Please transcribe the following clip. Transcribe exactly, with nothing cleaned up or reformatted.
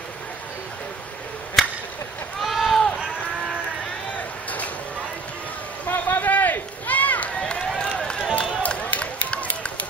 Come on, Bobby! Yeah!